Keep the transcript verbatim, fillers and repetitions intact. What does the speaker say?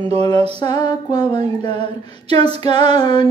La saco a bailar, chascaña.